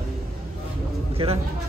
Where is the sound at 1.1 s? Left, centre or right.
Centre.